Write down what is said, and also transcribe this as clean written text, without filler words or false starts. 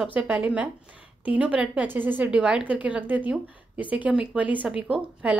सबसे पहले मैं तीनों ब्रेड पे अच्छे से इसे डिवाइड करके रख देती हूँ, जिससे कि हम इक्वली सभी को फैला।